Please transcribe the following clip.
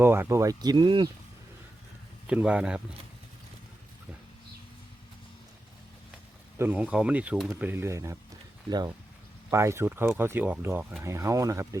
บ่หวาดบ่ไหวกิน จนว่านะครับ ต้นของเขามันนี่สูงขึ้นไปเรื่อยๆนะครับ แล้ว ปลายสุดเขาสิออกดอกให้เฮานะครับได้